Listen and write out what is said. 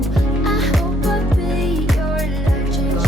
I hope I be your life.